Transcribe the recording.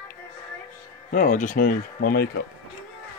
No, I just move my makeup.